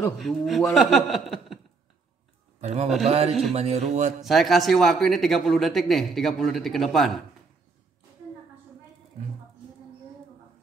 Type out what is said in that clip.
Aduh, dua lagi. Padahal mah babari cuma niruat. Saya kasih waktu ini 30 detik nih, 30 detik ke depan.